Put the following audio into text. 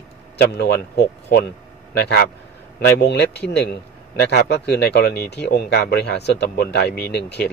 จำนวน 6 คนนะครับ ในวงเล็บที่1นะครับก็คือในกรณีที่องค์การบริหารส่วนตำบลใดมี 1 เขต